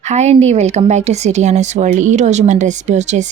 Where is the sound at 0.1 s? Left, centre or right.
Right.